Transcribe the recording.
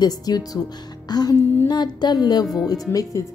The stew to another level. It makes it